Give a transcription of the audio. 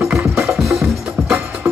(no speech)